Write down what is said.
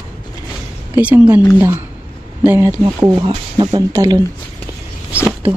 Guys, ang ganda. Dami natin makuha na pantalon. So, ito.